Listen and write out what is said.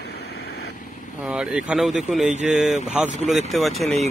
আর এখানেও দেখুন এই যে ঘাসগুলো দেখতে পাচ্ছেন, এই